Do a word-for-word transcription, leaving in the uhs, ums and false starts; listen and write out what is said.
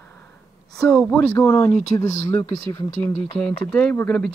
So, what is going on YouTube? This is Lucas here from Team D K, and today we're gonna be